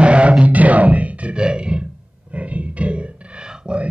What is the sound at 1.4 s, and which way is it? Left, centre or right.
Music, right.